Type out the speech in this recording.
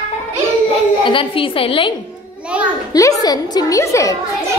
And then Phi say, Linh, listen to music.